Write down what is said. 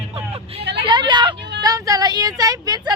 เดี๋ยวเดี๋ยวต้องสระอีใส่ปิดส